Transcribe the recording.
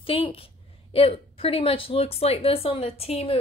Think it pretty much looks like this on the Temu.